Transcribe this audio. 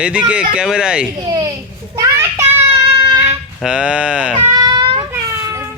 এদিকে ক্যামেরায়। হ্যাঁ।